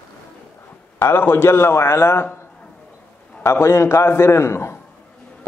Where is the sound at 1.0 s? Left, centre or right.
Left.